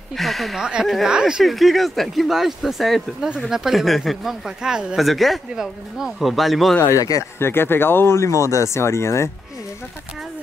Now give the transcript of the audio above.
E qual que é o nome? É aqui embaixo? Aqui embaixo, tá certo. Nossa, não é pra levar o limão pra casa? Fazer o quê? Levar o limão? Roubar limão? Não, já quer pegar o limão da senhorinha, né? É, levar pra casa.